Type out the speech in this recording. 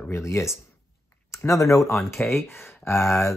It really is. Another note on K,